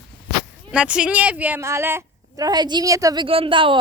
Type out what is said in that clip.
Znaczy nie wiem, ale trochę dziwnie to wyglądało.